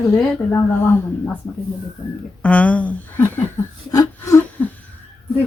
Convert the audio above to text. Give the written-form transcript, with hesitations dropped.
তাহলে আমরা মাহমনি মাছ মাটি দেখবো। হুম।